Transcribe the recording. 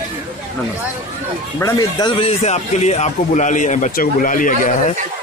Madam, ये 10 बजे से आपके लिए आपको बुला लिया, बच्चों को बुला लिया गया है।